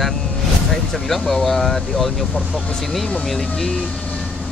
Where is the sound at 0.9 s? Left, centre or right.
Centre.